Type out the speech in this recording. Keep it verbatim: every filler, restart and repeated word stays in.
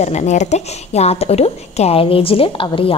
നേരത്തെ യാത്ര ഒരു കാരേജിൽ അവർ.